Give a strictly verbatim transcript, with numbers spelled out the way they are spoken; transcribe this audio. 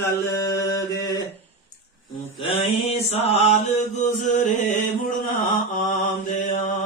चल गए। कई साल गुजरे मुड़ना आंदियां।